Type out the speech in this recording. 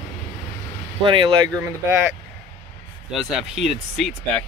Plenty of legroom in the back. Does have heated seats back